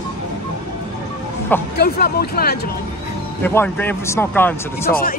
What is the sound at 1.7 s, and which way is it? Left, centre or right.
Speech, left.